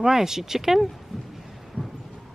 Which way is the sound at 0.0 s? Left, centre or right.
Centre.